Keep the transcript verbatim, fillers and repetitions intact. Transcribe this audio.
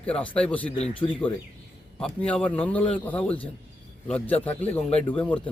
রাস্তায় বসিয়ে দিলেন চুরি করে, আপনি আবার নন্দলালের কথা বলছেন। লজ্জা থাকলে গঙ্গায় ডুবে মরতেন।